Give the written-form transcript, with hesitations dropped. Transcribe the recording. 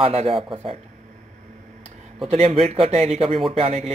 आ ना जाए आपका सेट। तो चलिए हम वेट करते हैं रिकवरी मोड पे आने के लिए।